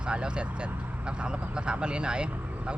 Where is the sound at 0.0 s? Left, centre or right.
Right.